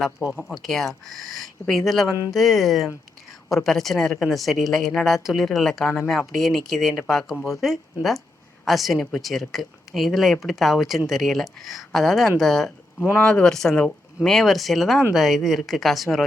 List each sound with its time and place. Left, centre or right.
0.4 s speech: centre
13.0 s speech: left
13.4 s speech: centre